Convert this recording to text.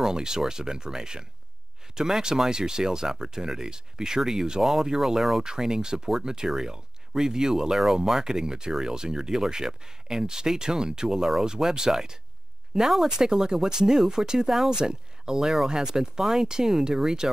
Only source of information. To maximize your sales opportunities, be sure to use all of your Alairo training support material, review Alairo marketing materials in your dealership, and stay tuned to Alairo's website. Now let's take a look at what's new for 2000. Alairo has been fine-tuned to reach a